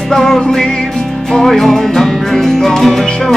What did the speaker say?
Those leaves, or your number's gonna show.